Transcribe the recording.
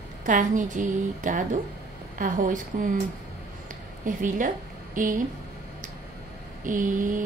Carne de gado, arroz com ervilha e